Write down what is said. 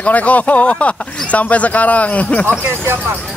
Neko-neko sampai sekarang. Oke, siap, Bang.